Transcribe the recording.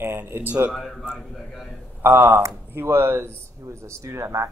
And it took. Remind everybody who that guy is. He was a student at